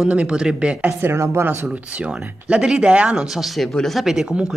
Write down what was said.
Secondo me potrebbe essere una buona soluzione. La Delidea, non so se voi lo sapete, comunque